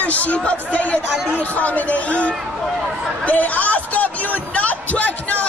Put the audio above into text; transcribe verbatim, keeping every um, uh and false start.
Leadership of Sayyid Ali Khamenei, they ask of you not to acknowledge.